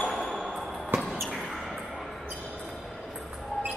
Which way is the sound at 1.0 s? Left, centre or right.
Centre.